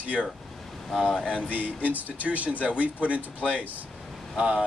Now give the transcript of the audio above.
Here, and the institutions that we've put into place.